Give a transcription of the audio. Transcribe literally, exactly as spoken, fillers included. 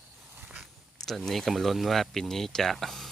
ตอนนี้ก็มาลุ้นว่าปีนี้จะ